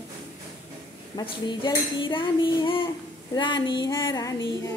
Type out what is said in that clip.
मछली जल की रानी है, रानी है, रानी है।